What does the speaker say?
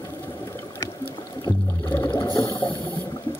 (no speech)